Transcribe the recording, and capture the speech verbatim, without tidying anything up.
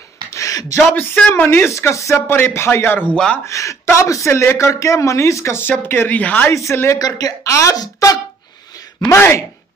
जब से मनीष कश्यप पर F I R हुआ तब से लेकर के मनीष कश्यप के रिहाई से लेकर के आज तक मैं।